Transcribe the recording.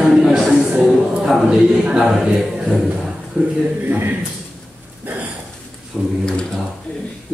하나님 말씀을 더욱 담대히 말하게 됩니다. 그렇게 말하고 있습니다. 성경에 보니까.